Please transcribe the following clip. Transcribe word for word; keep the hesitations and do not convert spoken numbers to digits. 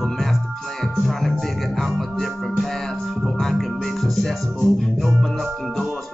A master plan, trying to figure out a different path so I can make successful and open up them doors.